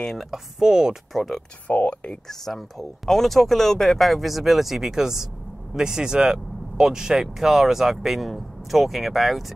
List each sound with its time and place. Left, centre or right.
0.0 s speech: centre
0.3 s speech: centre
1.1 s speech: centre
1.7 s speech: left
2.2 s speech: centre